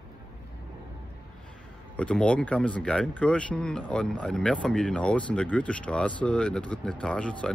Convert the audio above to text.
Heute Morgen kam es in Geilenkirchen an einem Mehrfamilienhaus in der Goethestraße in der dritten Etage zu